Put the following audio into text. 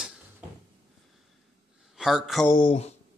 Hartco.